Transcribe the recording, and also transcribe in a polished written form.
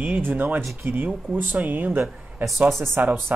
Vídeo, não adquiriu o curso ainda, é só acessar ao site.